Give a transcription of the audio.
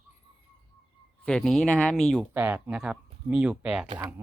เฟสนี้นะฮะมีอยู่8นะครับ มีอยู่8หลัง